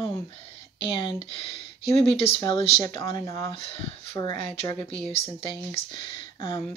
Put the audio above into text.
Home, and he would be disfellowshipped on and off for drug abuse and things.